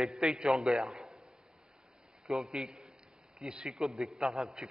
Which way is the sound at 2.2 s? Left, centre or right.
Centre.